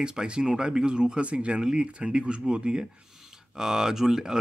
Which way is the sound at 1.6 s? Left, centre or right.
Right.